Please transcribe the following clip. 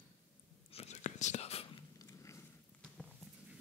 For the good stuff.